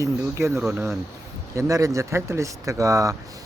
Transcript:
의견으로는 옛날에 이제 타이틀리스트가